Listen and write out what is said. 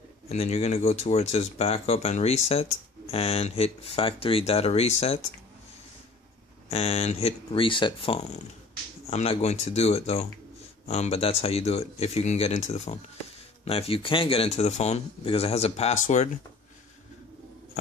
And then you're going to go to where it says backup and reset and hit factory data reset and hit reset phone. I'm not going to do it though, but that's how you do it if you can get into the phone. Now if you can't get into the phone because it has a password,